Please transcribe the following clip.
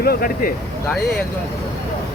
ছিল গাড়িতে? গাড়ি একজন ছিল।